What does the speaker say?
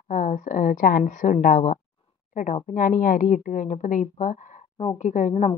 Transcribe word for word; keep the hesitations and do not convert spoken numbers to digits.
Chance ഉണ്ടാവുക കേട്ടോ. അപ്പോൾ ഞാൻ ഈ അരി ഇട്ട് കഴിഞ്ഞപ്പോൾ ദേ ഇപ്പോൾ നോക്കിക്കഴിഞ്ഞാൽ നമുക്ക്.